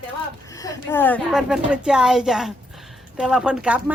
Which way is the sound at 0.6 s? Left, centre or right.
Centre.